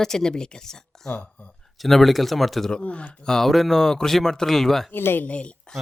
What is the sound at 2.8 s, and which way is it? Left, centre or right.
Speech, left.